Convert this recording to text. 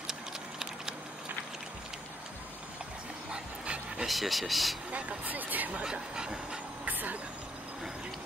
よしよしよし。なんかついてる、まだ草が。